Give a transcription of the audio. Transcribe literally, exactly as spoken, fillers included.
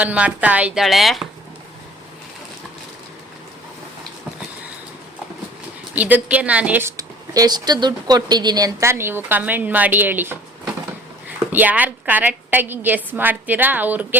ಮಾಡ್ತಾ ಇದ್ದಾಳೆ. ಇದಕ್ಕೆ ನಾನು ಎಷ್ಟು ಎಷ್ಟು ದುಡ್ಡು ಕೊಟ್ಟಿದ್ದೀನಿ ಅಂತ ನೀವು ಕಮೆಂಟ್ ಮಾಡಿ ಹೇಳಿ. ಯಾರು ಕರೆಕ್ಟಾಗಿ ಗೆಸ್ ಮಾಡ್ತೀರಾ ಅವ್ರಿಗೆ.